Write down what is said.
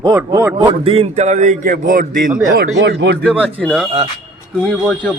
Vote vote vote দিন, তেলাদিকে vote দিন, vote vote vote দিন। পারছি না, তুমি বলছো।